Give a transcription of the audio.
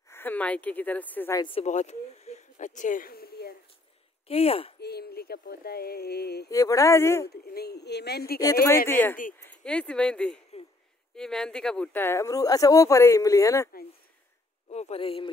मायके की तरफ से साइड से बहुत अच्छे हैं। क्या ये इमली का पौधा है, ये बड़ा है जी? नहीं, ये मेहंदी का। ये तो मेहंदी है, ये तो मेहंदी, ये मेहंदी का बूटा है। अमरूद, अच्छा वो परे इमली है ना, वो परे इमली।